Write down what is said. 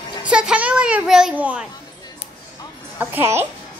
So tell me what you really want. Okay.